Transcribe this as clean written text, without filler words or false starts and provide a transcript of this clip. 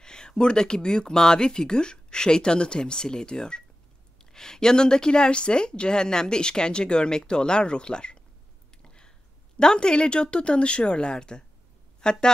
Buradaki büyük mavi figür şeytanı temsil ediyor. Yanındakilerse cehennemde işkence görmekte olan ruhlar. Dante ile Giotto tanışıyorlardı. Hatta